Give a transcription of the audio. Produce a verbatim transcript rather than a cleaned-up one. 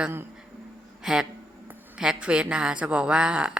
แฮก แฮกเฟซนะคะ จะบอกว่า